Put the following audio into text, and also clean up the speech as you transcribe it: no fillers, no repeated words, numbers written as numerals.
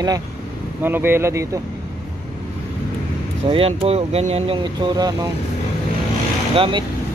Nila manobela dito. So yan po, ganyan yung itsura ng gamit.